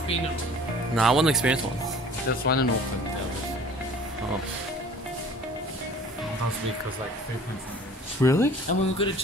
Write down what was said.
Been in one. No, I want to experience one. There's one in Auckland. Yeah. Oh. Last week was like 3 point something. Really? And when we go to